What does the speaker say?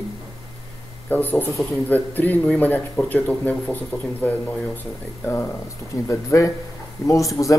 Казва се 802.3, но има някакви парчета от него в 802.1 и 802.2 и може да си го вземете.